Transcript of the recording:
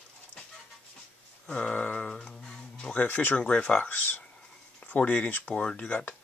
Okay, Fisher and Gray Fox, 48-inch board. You got